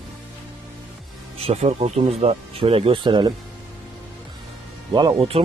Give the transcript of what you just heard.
Şoför koltuğumuzu da şöyle gösterelim. Valla oturma.